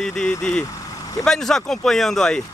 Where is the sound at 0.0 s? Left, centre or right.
Centre.